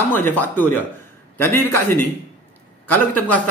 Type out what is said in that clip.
Sama je faktor dia. Jadi dekat sini, kalau kita perasan.